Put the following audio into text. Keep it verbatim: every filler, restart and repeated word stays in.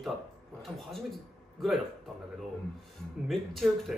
た、多分初めてぐらいだったんだけど、うんめっちゃ良くて。